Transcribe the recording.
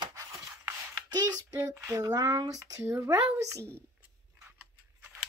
This book belongs to Rosie.